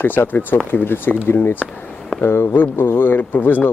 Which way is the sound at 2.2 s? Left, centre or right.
Left.